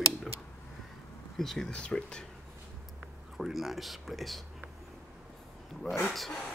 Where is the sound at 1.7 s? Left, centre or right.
Centre.